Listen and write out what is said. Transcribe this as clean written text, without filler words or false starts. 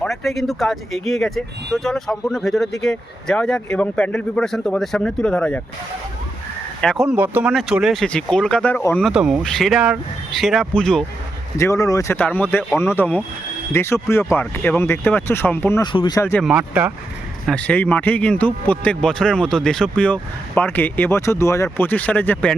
অনেকটাই কিন্তু কাজ এগিয়ে গেছে। তো চলো সম্পূর্ণ ভেতরের দিকে যাওয়া যাক এবং প্যান্ডেল প্রিপারেশন তোমাদের সামনে তুলে ধরা যাক। এখন বর্তমানে চলে এসেছি কলকাতার অন্যতম সেরা সেরা পুজো যেগুলো রয়েছে তার মধ্যে অন্যতম দেশপ্রিয় পার্ক। এবং দেখতে পাচ্ছ সম্পূর্ণ সুবিশাল যে মাঠটা, সেই মাঠেই কিন্তু প্রত্যেক বছরের মতো দেশপ্রিয় পার্কে এবছর 2025 সালের যে প্যান্ডেল।